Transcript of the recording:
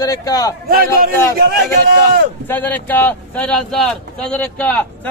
4000 4000 4000 4000।